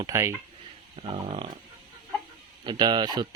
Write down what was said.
উঠাই। এটা সত্যি।